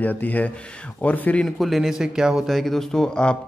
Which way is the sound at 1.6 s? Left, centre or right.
Centre.